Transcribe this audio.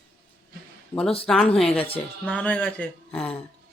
বলো স্নান হয়ে গেছে। স্নান হয়ে গেছে। হ্যাঁ।